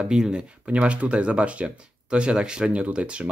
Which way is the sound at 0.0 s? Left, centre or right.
Centre.